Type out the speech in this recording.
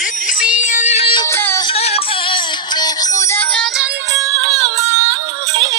ಪೃಥ್ವಿಯಂತಹ ಭಕ್ತ ಉದಕದಂತಹ.